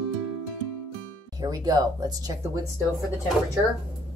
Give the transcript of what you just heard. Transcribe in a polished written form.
Here we go. Let's check the wood stove for the temperature.